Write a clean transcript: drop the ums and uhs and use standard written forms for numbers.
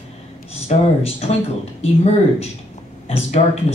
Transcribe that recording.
Stars twinkled, emerged as darkness.